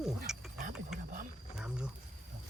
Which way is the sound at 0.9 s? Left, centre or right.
Centre.